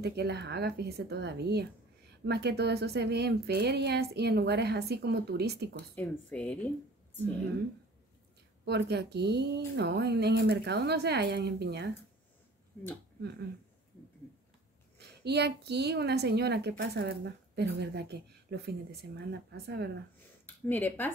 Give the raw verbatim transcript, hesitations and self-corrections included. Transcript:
Que las haga, fíjese todavía. Más que todo eso se ve en ferias y en lugares así como turísticos. En feria, sí. Uh-huh. Porque aquí no, en, en el mercado no se hallan en piñadas. No. Mm-mm. Y aquí una señora que pasa, ¿verdad? Pero verdad que los fines de semana pasa, ¿verdad? Mire, pasa.